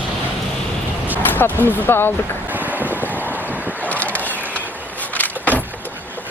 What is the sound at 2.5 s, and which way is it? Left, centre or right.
Boat, right.